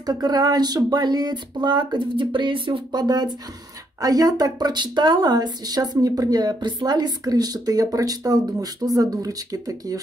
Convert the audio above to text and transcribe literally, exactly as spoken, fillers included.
Как раньше, болеть, плакать, в депрессию впадать. А я так прочитала, сейчас мне прислали скриншоты, я прочитала, думаю, что за дурочки такие.